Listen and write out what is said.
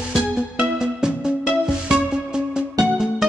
(no speech)